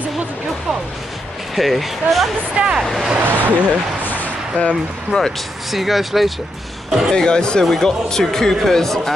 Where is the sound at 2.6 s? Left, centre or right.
Right.